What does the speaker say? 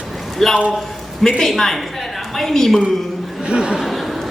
เรามิติใหม่ไม่ใช่อะไรนะ ไม่มีมือ